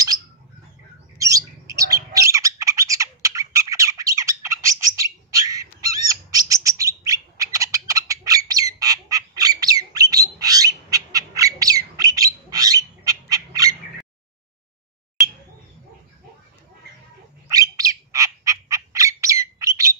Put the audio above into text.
(no speech)